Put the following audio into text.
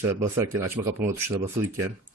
Basarken açma kapama tuşuna basılıyken.